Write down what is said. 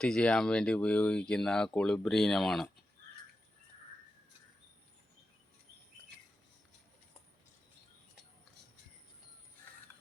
ചെയ്യാൻ വേണ്ടി ഉപയോഗിക്കുന്ന കൊളിബ്രി ഇനമാണ്.